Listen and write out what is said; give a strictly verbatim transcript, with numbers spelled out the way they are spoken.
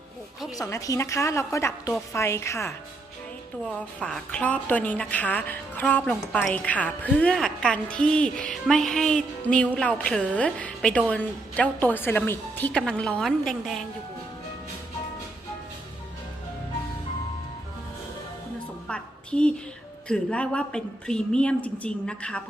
ครบสองนาทีนะคะ เราก็ดับตัวไฟค่ะใช้ตัวฝาครอบตัวนี้นะคะ ครอบลงไปค่ะ เพื่อกันที่ไม่ให้นิ้วเราเผลอไปโดนเจ้าตัวเซรามิกที่กำลังร้อนแดงๆอยู่ คุณสมบัติที่ถือได้ว่าเป็นพรีเมียมจริงๆนะคะ